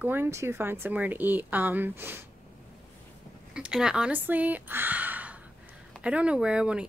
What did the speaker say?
Going to find somewhere to eat, and I honestly, I don't know where I want to